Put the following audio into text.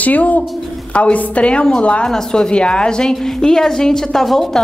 Ao extremo lá na sua viagem e a gente está voltando.